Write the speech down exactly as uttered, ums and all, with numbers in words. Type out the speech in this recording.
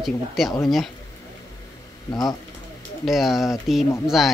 Chỉ có một tẹo thôi nhé. Đó, đây là ti mõm dài.